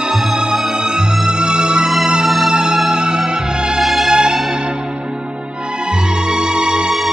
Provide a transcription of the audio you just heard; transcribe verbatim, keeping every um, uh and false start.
(no speech)